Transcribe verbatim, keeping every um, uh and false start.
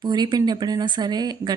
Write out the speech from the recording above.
పూరీ పిండి ఎప్పుడైనా సరే.